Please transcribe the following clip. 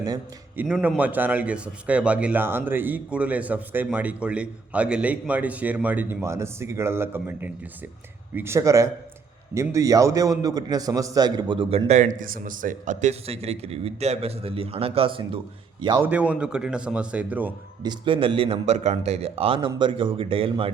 ಇನ್ನೂ ನಮ್ಮ ಚಾನಲ್ಗೆ ಸಬ್ಸ್ಕ್ರೈಬ್ ಆಗಿಲ್ಲ ಅಂದರೆ ಈ ಕೂಡಲೇ ಸಬ್ಸ್ಕ್ರೈಬ್ ಮಾಡಿಕೊಳ್ಳಿ. ಹಾಗೆ ಲೈಕ್ ಮಾಡಿ, ಶೇರ್ ಮಾಡಿ, ನಿಮ್ಮ ಅನಿಸಿಕೆಗಳೆಲ್ಲ ಕಮೆಂಟ್ ತಿಳಿಸಿ. ವೀಕ್ಷಕರೇ, ನಿಮ್ಮದು ಯಾವುದೇ ಒಂದು ಕಠಿಣ ಸಮಸ್ಯೆ ಆಗಿರ್ಬೋದು, ಗಂಡ ಹೆಂಡತಿ ಸಮಸ್ಯೆ, ಅತ್ತೆ ಸೊಸೆ ಕಿರಿಕಿರಿ, ವಿದ್ಯಾಭ್ಯಾಸದಲ್ಲಿ, ಹಣಕಾಸಿಂದು ಯಾವುದೇ ಒಂದು ಕಠಿಣ ಸಮಸ್ಯೆ ಇದ್ದರೂ ಡಿಸ್ಪ್ಲೇನಲ್ಲಿ ನಂಬರ್ ಕಾಣ್ತಾ ಇದೆ, ಆ ನಂಬರ್ಗೆ ಹೋಗಿ ಡಯಲ್ ಮಾಡಿ.